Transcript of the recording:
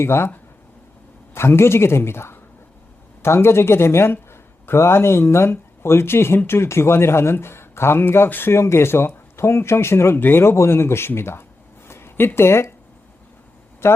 가 당겨지게 됩니다. 당겨지게 되면 그 안에 있는 골지 힘줄 기관이라 하는 감각 수용기에서 통증 신호를 뇌로 보내는 것입니다. 이때